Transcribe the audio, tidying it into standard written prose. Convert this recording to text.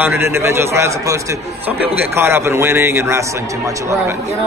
Individuals, as opposed to some people get caught up in winning and wrestling too much a little bit.